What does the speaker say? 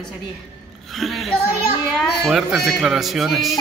Regresaría. No regresaría. Fuertes declaraciones.